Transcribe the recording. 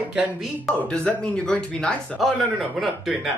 Can we? Oh, does that mean you're going to be nicer? Oh, no, no, no, we're not doing that.